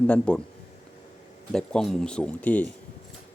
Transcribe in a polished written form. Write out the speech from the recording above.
ด้านบน ได้กล้องมุมสูงที่